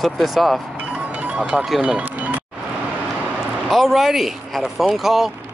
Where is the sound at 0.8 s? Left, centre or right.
Right.